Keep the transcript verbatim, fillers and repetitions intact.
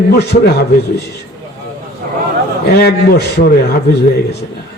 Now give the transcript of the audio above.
বছরে হাফেজ হয়েছে, এক বছরে হাফিজ হয়ে গেছে।